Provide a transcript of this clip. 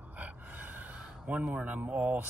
One more and I'm all